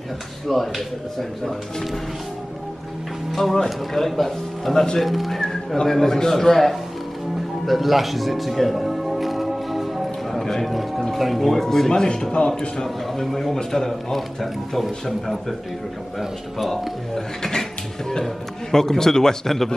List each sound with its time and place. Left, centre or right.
0.5 s speech: centre
3.5 s a man's voice: centre
5.9 s a man's voice: centre
7.6 s music: centre
10.6 s a man's voice: centre
11.9 s speech: left
12.8 s a man's voice: centre
15.0 s a man's voice: centre
16.2 s speech: centre
17.1 s a sound: centre
18.2 s a man's voice: centre